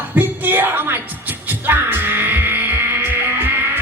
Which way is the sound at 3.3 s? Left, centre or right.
Right.